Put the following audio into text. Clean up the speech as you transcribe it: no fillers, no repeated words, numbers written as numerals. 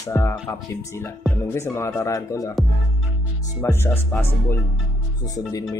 Captive sila. Ganun din sa mga tarantula. As much as possible, susundin mo.